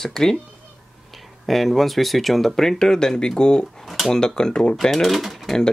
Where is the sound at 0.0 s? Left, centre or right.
Centre.